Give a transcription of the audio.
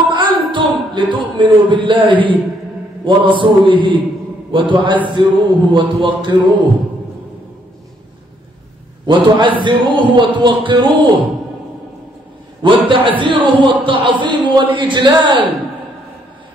أنتم لتؤمنوا بالله ورسوله وتعزروه وتوقروه، وتعزروه وتوقروه. والتعزير هو التعظيم والإجلال.